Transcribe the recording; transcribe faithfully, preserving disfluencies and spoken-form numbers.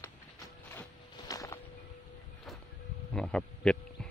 มาครับเบ็ด